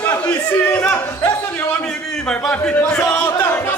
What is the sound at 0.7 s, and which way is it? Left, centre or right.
Speech, left.